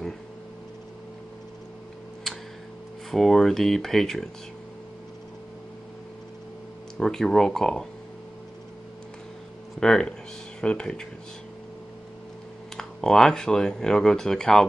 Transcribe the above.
For the Patriots. Rookie roll call. Very nice for the Patriots. Well, actually, it'll go to the Cowboys.